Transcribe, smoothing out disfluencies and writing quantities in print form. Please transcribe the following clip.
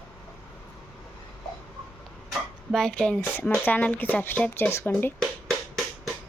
Bye friends, మా ఛానల్కి subscribe చేసుకోండి.